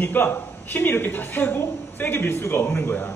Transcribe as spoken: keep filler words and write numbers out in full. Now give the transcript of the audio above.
그러니까 힘이 이렇게 다 새고 세게 밀 수가 없는 거야.